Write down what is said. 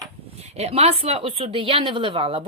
Масла осюди я не вливала.